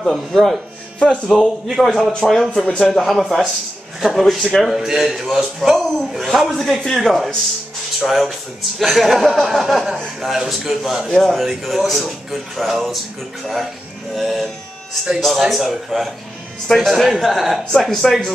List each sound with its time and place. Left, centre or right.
0.1 s a man's voice: centre
0.9 s speech: centre
1.3 s a man's voice: centre
14.1 s a man's voice: centre